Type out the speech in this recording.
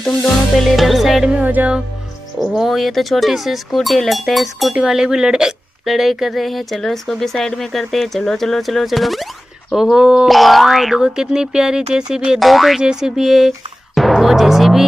तुम दोनों पहले इधर साइड में हो जाओ। ओहो ये तो छोटी सी स्कूटी है, लगता है स्कूटी वाले भी लड़ाई कर रहे हैं। चलो इसको भी साइड में करते हैं। चलो चलो चलो चलो। ओहो वाह, देखो कितनी प्यारी जेसीबी है, दो दो जेसीबी है। ओहो जेसीबी।